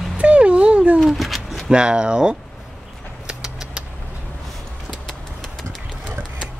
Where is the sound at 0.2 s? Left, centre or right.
Right.